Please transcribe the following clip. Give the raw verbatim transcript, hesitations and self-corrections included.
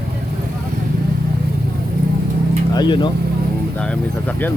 Ayun, no? Ang dami may sasakyan.